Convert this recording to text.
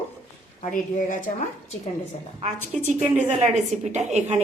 আর ready হয়ে গেছে আমার চিকেন রেজালা। আজকে চিকেন রেজালার রেসিপিটা এখানে।